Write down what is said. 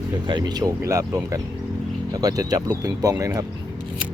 เพื่อใครมีโชคมีลาภร่วมกัน แล้วก็จะจับลูกปิงปองเลยนะครับ